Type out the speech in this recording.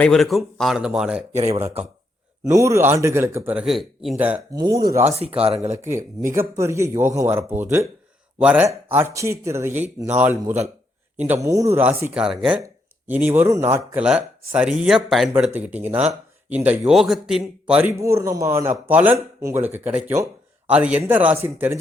அனைவருக்கும் ஆனந்தமான இறைவணக்கம். 100 ஆண்டுகளுக்கு பிறகு இந்த 3 ராசிக்காரங்களுக்கு மிகப்பெரிய யோகம் வரப்போகுது. வர அட்சய திருதியை நாள் முதல் இந்த 3 ராசிக்காரங்க இனி வரும் நாட்களை சரியாக பயன்படுத்திக்கிட்டீங்கன்னா இந்த யோகத்தின் பரிபூர்ணமான பலன் உங்களுக்கு கிடைக்கும். அது எந்த ராசின்னு தெரிஞ்சு.